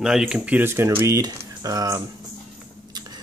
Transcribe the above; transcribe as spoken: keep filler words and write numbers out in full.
Now your computer is gonna read um,